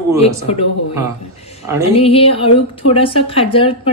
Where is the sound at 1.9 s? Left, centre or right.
Centre.